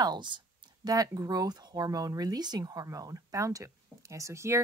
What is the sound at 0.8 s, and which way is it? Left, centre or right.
Speech, right.